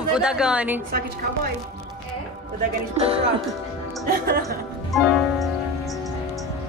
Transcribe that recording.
O da Gani. Só que de cowboy. É. O da Gani de punk rock.